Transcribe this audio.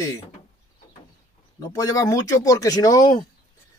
No puede llevar mucho porque si no.